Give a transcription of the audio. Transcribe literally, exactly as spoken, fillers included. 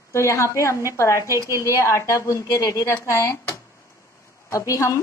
तो यहाँ पे हमने पराठे के लिए आटा भून के रेडी रखा है। अभी हम।